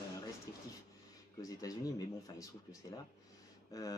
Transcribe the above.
restrictif qu'aux États-Unis, mais bon, enfin, il se trouve que c'est là.